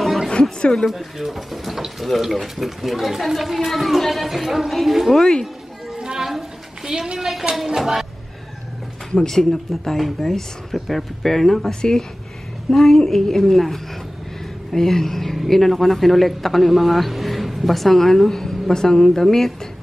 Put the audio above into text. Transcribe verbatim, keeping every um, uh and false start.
Sulog. Ano, ano, trip niyo lang. Uy! Si Yumi may kanin na ba? Magsinop na tayo, guys. Prepare, prepare na kasi nine A M na. Ayan. Inano ko na, kinolekta ko na yung mga basang ano, basang damit.